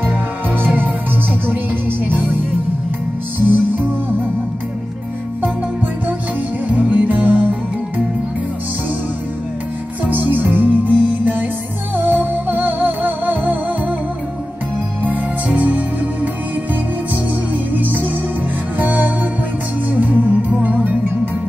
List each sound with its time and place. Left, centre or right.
1.5 s music: right
3.3 s music: right
6.7 s music: right
10.0 s music: right
12.0 s music: right
15.0 s music: right
17.7 s music: right